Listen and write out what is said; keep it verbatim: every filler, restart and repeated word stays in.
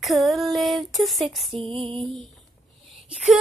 Could live to sixty. He could.